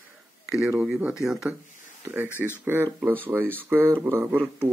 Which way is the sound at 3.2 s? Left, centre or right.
Right.